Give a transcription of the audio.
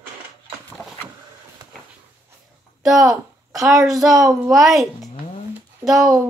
The cars are white. The